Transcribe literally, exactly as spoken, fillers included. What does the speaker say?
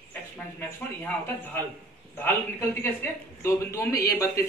X minus x one, यहाँ होता है ढाल। ढाल निकलती कैसे, दो बिंदुओं में ये बत्तीस।